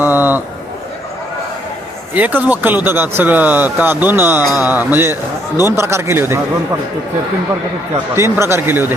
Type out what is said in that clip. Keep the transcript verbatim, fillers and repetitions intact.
एकच वक्कल होतं का सगळं, का दोन अं, म्हणजे दोन प्रकार केले होते? दोन प्रकार, तीन प्रकार, चार. तीन प्रकार केले होते.